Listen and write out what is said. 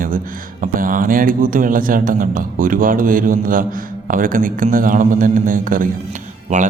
അപ്പോൾ ആനയാടിക്കുത്ത് വെള്ളച്ചാട്ടം കണ്ടോ, ഒരുപാട് പേര് വന്നതാ. അവരൊക്കെ നിൽക്കുന്നത് കാണുമ്പം തന്നെ നിങ്ങൾക്കറിയാം വളരെ.